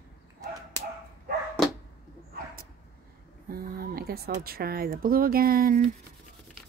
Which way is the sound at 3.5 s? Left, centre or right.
Right.